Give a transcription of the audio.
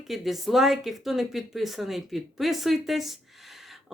Дизлайки. Хто не підписаний, підписуйтесь.